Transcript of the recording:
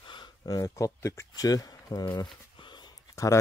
Katta kuchchi.